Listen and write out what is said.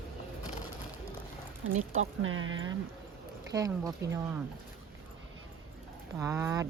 อันนี้ก๊อกน้ำแพงบ่พี่น้อง ปาด